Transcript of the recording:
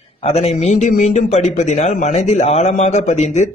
அதனை மீண்டும் மீண்டும் படிப்பதினால் மனதில் ஆழமாக பதிந்து.